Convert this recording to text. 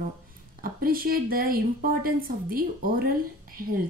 Appreciate the importance of the oral health.